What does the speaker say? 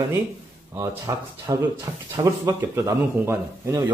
이 작을 수밖에 없죠. 남은 공간이. 왜냐면.